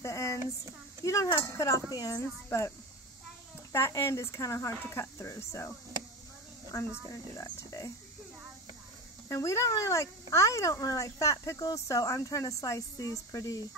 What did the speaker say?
The ends, you don't have to cut off the ends, but that end is kind of hard to cut through, so I'm just going to do that today. And we don't really like, I don't really like fat pickles, so I'm trying to slice these pretty.